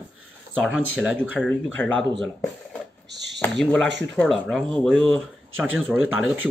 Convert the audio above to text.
早上起来就又开始拉肚子了，已经给我拉虚脱了。然后我又上诊所又打了个屁股。